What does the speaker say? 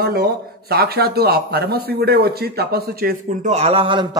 లో సాక్షాత్తు ఆ పరమశివుడే వచ్చి తపస్సు చేసుకుంటూ ఆలాహలం.